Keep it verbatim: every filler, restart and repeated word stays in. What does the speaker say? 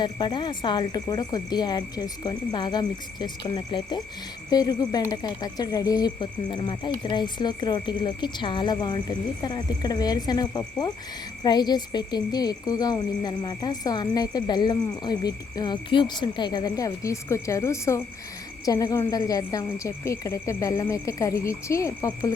సరిపడా సాల్ట్ కూడా కొద్దిగా యాడ్ చేసుకొని బాగా మిక్స్ చేసుకున్నట్లయితే పెరుగు బెండకాయ పచ్చడి రెడీ అయిపోతుంది అనమాట. ఇది రైస్లోకి రోటీలోకి చాలా బాగుంటుంది. తర్వాత ఇక్కడ వేరుశనగ పప్పు ఫ్రై చేసి పెట్టింది ఎక్కువగా ఉన్నిందనమాట. సో అన్న అయితే బెల్లం ఇవి క్యూబ్స్ ఉంటాయి కదండి, అవి తీసుకొచ్చారు. సో శనగ ఉండలు చేద్దామని చెప్పి ఇక్కడైతే బెల్లం అయితే కరిగించి పప్పులు.